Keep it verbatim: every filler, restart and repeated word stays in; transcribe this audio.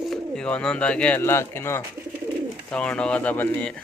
ಈಗ ಒಂದೊಂದಾಗೆ ಎಲ್ಲ ಹಕ್ಕಿನೂ ತೊಗೊಂಡೋಗೋದ ಬನ್ನಿ.